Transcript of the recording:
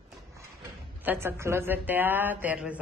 That's a closet there. There is